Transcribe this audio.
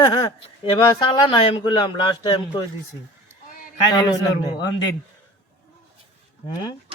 এবার চালা নাই, আমি কইলাম লাস্ট টাইম কই দিছি। খাইলে করবো অনদিন। হুম।